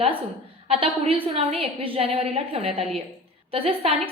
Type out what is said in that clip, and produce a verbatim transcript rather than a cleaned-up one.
असून आता पुढील सुनावणी एकवीस जानेवारीला ठेवण्यात आली आहे. तसेच स्थानिक.